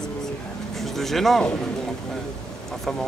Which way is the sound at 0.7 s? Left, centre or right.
Centre.